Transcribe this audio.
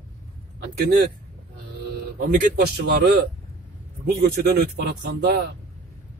Анткени мамлекет башчылары бул көчөдөн өтүп баратканда.